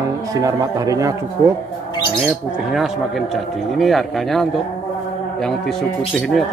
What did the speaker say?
Sinar mataharinya cukup, ini putihnya semakin jadi. Ini harganya untuk yang tisu putih ini.